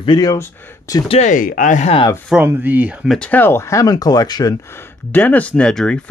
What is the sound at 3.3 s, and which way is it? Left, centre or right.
Speech, left.